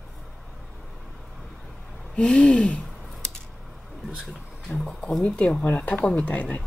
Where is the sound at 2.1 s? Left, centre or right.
Centre.